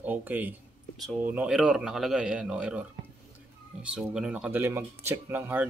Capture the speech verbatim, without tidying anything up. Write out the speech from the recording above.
Okay. So, no error nakalagay. Ayan, no error. So, ganun nakadali mag-check ng hard.